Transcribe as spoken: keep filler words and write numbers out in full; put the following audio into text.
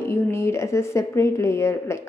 You need as a separate layer, like.